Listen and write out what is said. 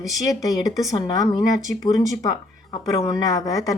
விஷயத்தை எடுத்து சொன்னா மீனாட்சி புரிஞ்சுப்பா. அப்புறம் உன்னை அவ தன்